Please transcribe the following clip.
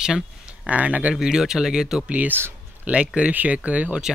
And अगर video अच्छा लगे तो प्लीज़ लाइक करें, शेयर करें और।